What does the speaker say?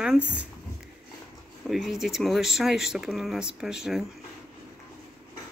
Шанс увидеть малыша и чтобы он у нас пожил.